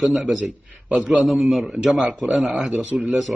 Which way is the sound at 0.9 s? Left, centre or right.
Centre.